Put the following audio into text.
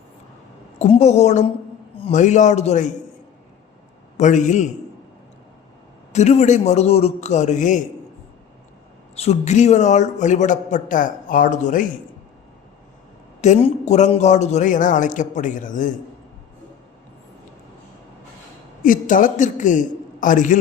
கும்பகோணம் மயிலாடுதுறை வழியில் திருவிடைமருதூருக்கு அருகே சுக்ரீவனால் வழிபடப்பட்ட ஆடுதுறை தென் குரங்காடுதுறை என அழைக்கப்படுகிறது. இத்தலத்திற்கு அருகில்.